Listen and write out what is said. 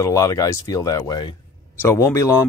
A lot of guys feel that way. So it won't be long.